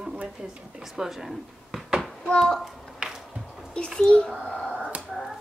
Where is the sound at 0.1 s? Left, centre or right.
Right; by 1.9 s centre.